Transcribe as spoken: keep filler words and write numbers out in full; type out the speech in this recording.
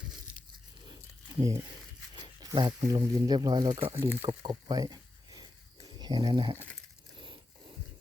นี่ รากมันลงดินเรียบร้อยแล้วก็ดินกบๆไว้ แค่นั้นนะฮะ